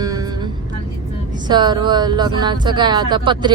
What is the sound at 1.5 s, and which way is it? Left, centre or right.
Speech, centre.